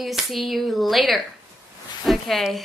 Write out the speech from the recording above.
See you later. Okay.